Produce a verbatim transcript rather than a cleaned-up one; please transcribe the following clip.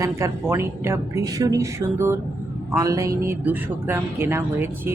এখানকার পনিরটা ভীষণই সুন্দর। অনলাইনে দুশো গ্রাম কেনা হয়েছে।